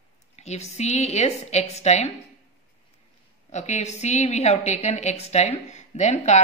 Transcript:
If C is X time, okay, if C we have taken X time, then